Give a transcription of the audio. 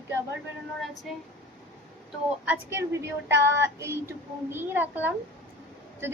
আবার বেরোনোর আছে। তো আজকের ভিডিওটা এইটুকুনি রাখলাম। যদি